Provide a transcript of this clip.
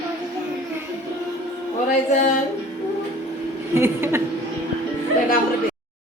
Horizon.